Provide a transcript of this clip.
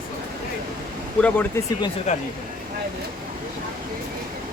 পুরো বডিতে সিকোয়েন্সের কাজ এটা।